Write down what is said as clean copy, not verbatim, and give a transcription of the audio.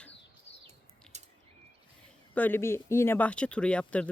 Böyle bir yine bahçe turu yaptırdı.